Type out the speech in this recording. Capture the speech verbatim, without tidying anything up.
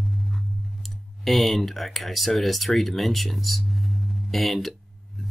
And okay, so it has three dimensions, and